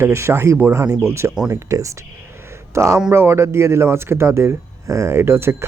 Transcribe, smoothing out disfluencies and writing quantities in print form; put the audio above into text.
এটাকে শাহি বোরহানি বলছে, অনেক টেস্ট। তো আমরা অর্ডার দিয়ে দিলাম আজকে তাদের। হ্যাঁ, এটা হচ্ছে।